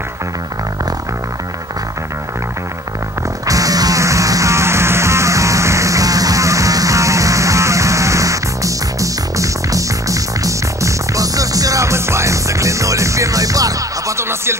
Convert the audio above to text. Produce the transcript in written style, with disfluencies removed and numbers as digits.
Позавчера мы с вами заглянули в пивной бар, а потом нас съели.